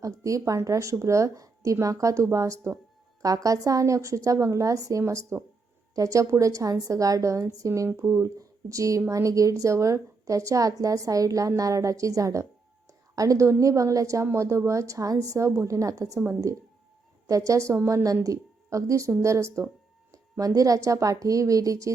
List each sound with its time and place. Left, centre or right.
0.0 s a woman's voice: right
17.2 s speech: right
19.2 s a sound: right
20.4 s speech: right